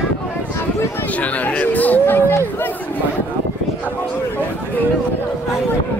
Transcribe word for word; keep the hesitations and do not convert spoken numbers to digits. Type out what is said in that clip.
Jeannette.